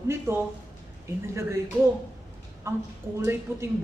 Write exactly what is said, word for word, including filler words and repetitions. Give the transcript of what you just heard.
Nito, inilagay ko ang kulay puting.